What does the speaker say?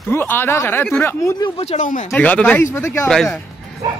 तू आधा करा है तूने। स्मूथली ऊपर चढ़ा हूं मैं। दिखा तो दे। गाइस पता क्या होता है?